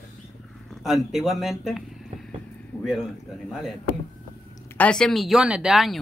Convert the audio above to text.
Antiguamente hubieron estos animales aquí. Hace millones de años.